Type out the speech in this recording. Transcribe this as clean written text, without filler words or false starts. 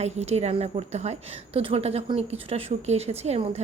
High হিটেই রান্না করতে হয়। তো ঝোলটা যখন কিছুটা শুকিয়ে এসেছে, এর মধ্যে